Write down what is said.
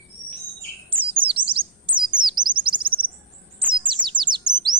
(no speech)